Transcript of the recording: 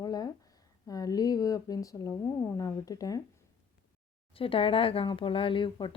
போகல, லீவு அப்படின்னு சொல்லவும் நான் விட்டுட்டேன். சரி டயர்டாக இருக்காங்க போல், லீவ் போட்டால்.